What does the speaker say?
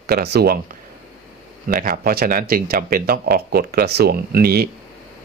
กระทรวง นะครับ เพราะฉะนั้นจึงจำเป็นต้องออกกฎกระทรวงนี้